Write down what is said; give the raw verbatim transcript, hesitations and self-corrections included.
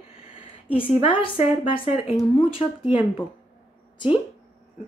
Y si va a ser, va a ser en mucho tiempo, ¿sí?